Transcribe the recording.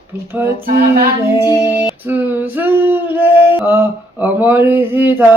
보파지네 수술해 어머니시다.